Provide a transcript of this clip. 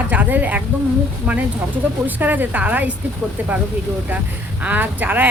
যাদের একদম মুখ মানে ঝকঝকে পরিষ্কার আছে তারা স্কিপ করতে পারো ভিডিওটা, আর যারা।